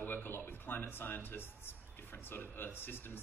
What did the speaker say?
I work a lot with climate scientists, different sort of Earth systems.